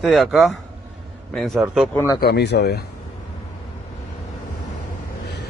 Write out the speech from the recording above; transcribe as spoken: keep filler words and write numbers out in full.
Este de acá me ensartó con la camisa, vea.